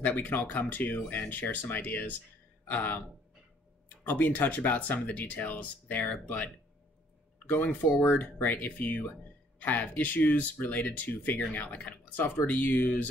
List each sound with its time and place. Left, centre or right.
0.0 s speech: left
4.1 s speech: left